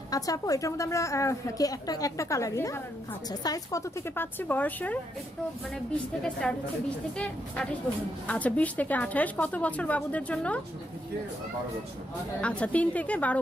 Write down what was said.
আচ্ছা আপু, এটার মধ্যে আমরা একটা একটা কালারই না? আচ্ছা, সাইজ কত থেকে পাচ্ছি বয়সের? এটা তো মানে 20 থেকে স্টার্ট হচ্ছে, 20 থেকে 28 পর্যন্ত। আচ্ছা, 20 থেকে 28। কত বছর বাবুদের জন্য? আচ্ছা, 3 থেকে 12।